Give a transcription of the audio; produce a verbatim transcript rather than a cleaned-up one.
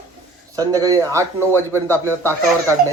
संध्याकाळी आठ नऊ वाजेपर्यंत आपल्याला ताकावर काढणं.